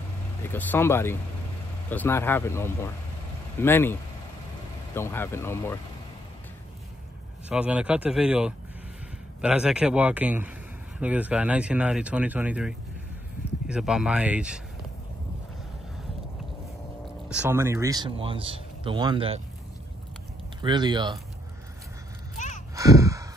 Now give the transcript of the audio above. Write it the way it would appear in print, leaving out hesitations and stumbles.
Because somebody does not have it no more. Many don't have it no more. So I was gonna cut the video, but as I kept walking, look at this guy, 1990, 2023. He's about my age. So many recent ones. The one that really